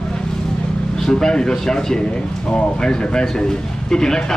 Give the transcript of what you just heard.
石斑鱼的小姐哦，拍谢拍谢，一定要。